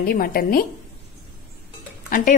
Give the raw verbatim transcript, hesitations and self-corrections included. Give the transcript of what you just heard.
మటన్ని. అంటే.